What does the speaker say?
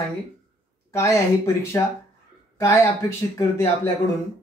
सांगेल काय आहे परीक्षा, काय अपेक्षित करते आपल्याकडून.